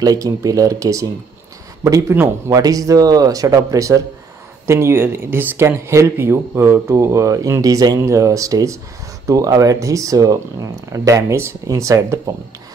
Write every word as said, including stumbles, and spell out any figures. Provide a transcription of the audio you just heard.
Like impeller, casing. But if you know what is the shutoff pressure, then you, this can help you uh, to uh, in design uh, stage to avoid this uh, damage inside the pump.